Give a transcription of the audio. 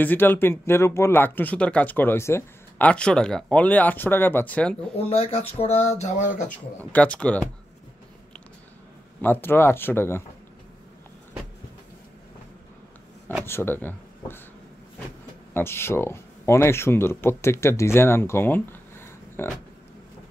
Digital প্রিন্টের উপর লাকনো সুতার কাজ করা হয়েছে। 800 টাকা, অনলি 800 টাকায় পাচ্ছেন। অন্যায় কাজ করা, জামায় কাজ করা, কাজ করা, মাত্র 800 টাকা, 800 টাকা, 800। অনেক সুন্দর, প্রত্যেকটা ডিজাইন আনকমন।